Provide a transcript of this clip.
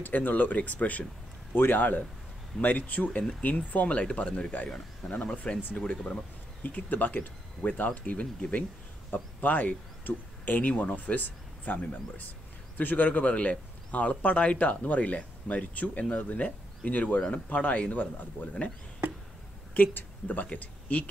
എന്നുള്ള ഒരു എക്സ്പ്രഷൻ ഒരാൾ മരിച്ചു എന്ന് ഇൻഫോർമലായിട്ട് പറയുന്ന ഒരു കാര്യമാണ്. കാരണം നമ്മൾ ഫ്രണ്ട്സിന്റെ കൂടെയൊക്കെ പറയുമ്പോൾ he kicked the bucket without even giving a pie to any one of his family members. തൃശ്ശൂർക്കാരൊക്കെ പറയില്ലേ, ആൾ പടായിട്ടാ എന്ന് പറയില്ലേ, മരിച്ചു എന്നതിന്റെ ഇനിയൊരു വേർഡാണ് പടായി എന്ന് പറയുന്നത്. അതുപോലെ തന്നെ kicked the bucket.